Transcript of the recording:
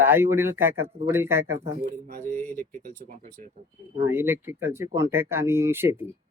आई वडील काय करतात? वडील काय करतात? वडील माझे इलेक्ट्रिकलचे कॉन्ट्रॅक्ट येतात. हा, इलेक्ट्रिकलचे कॉन्टॅक्ट आणि शेती.